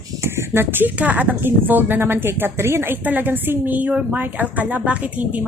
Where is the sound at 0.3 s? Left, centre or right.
Right.